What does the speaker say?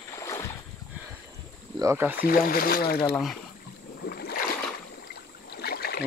Lokasi yang kedua dalam.